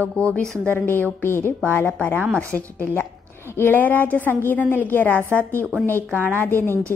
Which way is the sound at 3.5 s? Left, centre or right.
Left.